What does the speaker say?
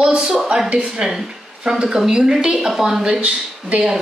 Also are different from the community upon which they are.